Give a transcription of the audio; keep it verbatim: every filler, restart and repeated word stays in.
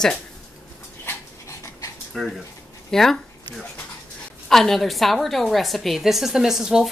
It? Very good. Yeah? Yeah. Another sourdough recipe. This is the Missus Wolf.